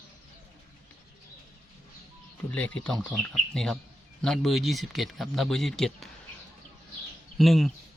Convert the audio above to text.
จุดแรกที่ต้องถอดครับนี่ครับน็อตเบอร์27ครับน็อตเบอร์27 หนึ่ง